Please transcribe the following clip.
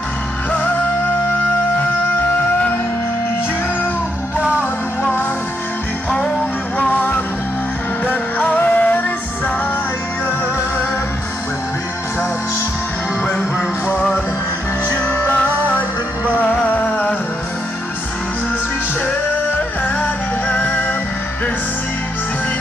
You are the one, the only one that I desire. When we touch, when we're one, you light the fire. The seasons we share hand in hand, there seems to be.